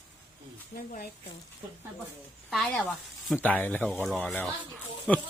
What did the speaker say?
มันบ่ได้โตมันบ่ตายแล้ววะ มันตายแล้วก็รอแล้ว